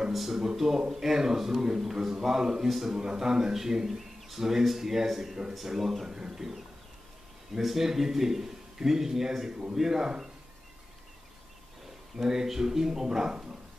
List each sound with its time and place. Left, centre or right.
0.1 s a sound: centre
0.6 s a man's voice: centre
6.0 s a man's voice: centre
7.5 s a man's voice: centre
12.2 s a man's voice: centre